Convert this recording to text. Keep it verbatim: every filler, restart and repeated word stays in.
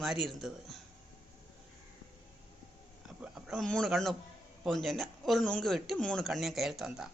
மாதிரி இருந்தது. அப்புறம் அப்புறம் மூணு கன்று போஞ்சோன்னே ஒரு நுங்கு வெட்டி மூணு கண்ணையும் கையில் தந்தான்.